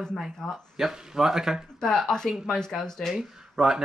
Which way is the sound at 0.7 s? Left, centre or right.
Centre.